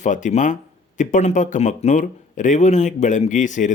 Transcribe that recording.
ಫಾತಿಮಾ, ತಿಪ್ಪಣ್ಣಪ್ಪ ಕಮಕನೂರ್, ರೇವುನಾಯಕ್ ಬೆಳಂಗಿ ಸೇರಿದಂತೆ.